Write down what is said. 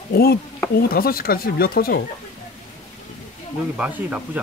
오후 5시까지 미어 터져. 여기 맛이 나쁘지.